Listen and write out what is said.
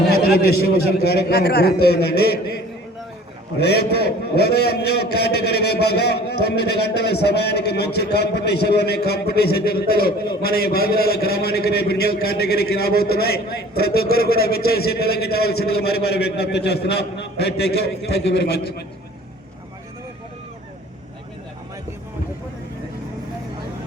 Distribution కార్యక్రమం పూర్తయిందండి. రేపు ఉదయం న్యూ కేటగిరీ విభాగం 9 గంటల సమయానికి మంచి కాంపిటీషన్ లోనే కాంపిటీషన్ జరుగుతూ మన ఈ వావిలాల గ్రామానికి రేపు న్యూ కేటగిరీకి రాబోతున్నాయి. ప్రతి ఒక్కరు కూడా విచ్చేసి తిలకించవలసిందిగా మరి మరి విజ్ఞప్తి చేస్తున్నాం. Thank you, thank you very much.